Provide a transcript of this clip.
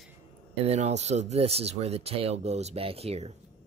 And then also this is where the tail goes back here.